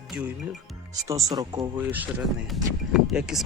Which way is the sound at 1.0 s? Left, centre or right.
Centre.